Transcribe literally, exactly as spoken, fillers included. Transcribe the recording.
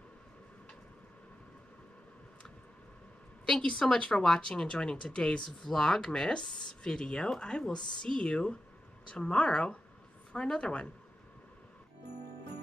Thank you so much for watching and joining today's Vlogmas video. I will see you tomorrow for another one.